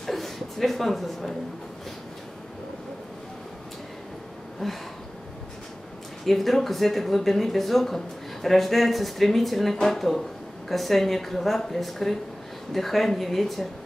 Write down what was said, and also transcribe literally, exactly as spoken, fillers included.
Телефон зазвонил. И вдруг из этой глубины без окон рождается стремительный поток. Касание крыла, плеск рыб, дыхание, ветер.